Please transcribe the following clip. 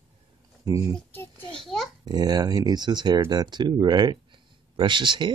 Yeah, he needs his hair done too, right? Brush his hair.